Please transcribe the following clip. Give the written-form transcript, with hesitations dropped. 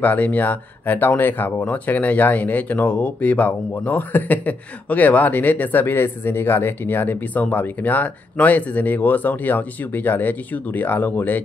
ပါလေးများအဲတောင်းတဲ့အခါပေါ့နော် ချက်ကနေရရင်လည်းကျွန်တော်ကိုပေးပါအောင်ပေါ့နော်။ဟုတ်ကဲ့ပါဒီနေ့တင်ဆက်ပေးတဲ့အစီအစဉ်လေးကလည်းဒီနေရာတင်ပြီးဆုံးပါပြီခင်ဗျာ။ကျွန်တော်ရဲ့အစီအစဉ်လေးကိုအဆုံးထိအောင်ကြည့်ရှုပေးကြလဲကြည့်ရှုသူတွေအားလုံးကိုလည်း